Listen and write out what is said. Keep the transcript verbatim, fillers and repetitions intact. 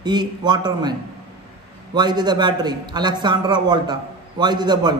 E Waterman. വൈദ്യുത battery Alexandra വോൾട്ട. വൈദ്യുത bulb.